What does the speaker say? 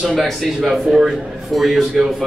Backstage about four years ago,